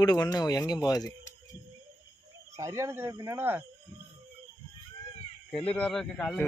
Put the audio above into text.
கூட ஒன்று எங்கேயும் போகாது. சரியான ஜிலேபி என்னன்னா கெல்லூர் வர காலைல.